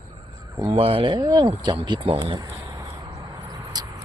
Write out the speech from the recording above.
ผมว่าแล้วจำผิดหมองครับ